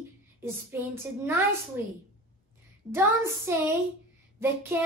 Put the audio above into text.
is painted nicely. Don't say the